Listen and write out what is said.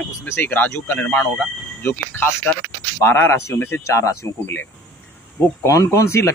उसमें से एक राजयोग का निर्माण होगा जो कि खासकर 12 राशियों में से 4 राशियों को मिलेगा। वो कौन कौन सी।